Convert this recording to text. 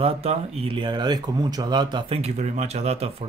Adatta y le agradezco mucho a Adatta. Thank you very much, Adatta, for